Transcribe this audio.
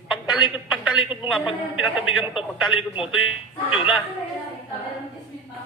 Pagtalikod mo nga, pag pinatabigan mo to, pagtalikod mo, tuyo na.